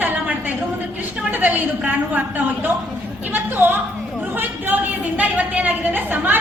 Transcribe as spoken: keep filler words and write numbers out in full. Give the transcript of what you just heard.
ಎಲ್ಲ ಮಾಡ್ತಾ ಇದ್ರು. ಮುಂದೆ ಕೃಷ್ಣ ಮಠದಲ್ಲಿ ಇದು ಪ್ರಾರಂಭ ಆಗ್ತಾ ಹೋಯ್ತು. ಇವತ್ತು ಗೃಹೋದ್ಯೋಗದಿಂದ ಇವತ್ತೇನಾಗಿದೆ ಅಂದ್ರೆ ಸಮಾಜ.